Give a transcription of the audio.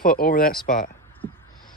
Foot over that spot.